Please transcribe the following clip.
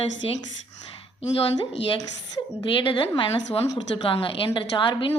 Plus X, இங்கே வந்து x greater than -1 கொடுத்துருக்காங்க என்ற சார்பின்.